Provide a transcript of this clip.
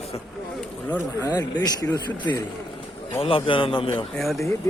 Bunlar her 5 kilo süt veriyor. Vallahi ben anlamıyorum. E hadi.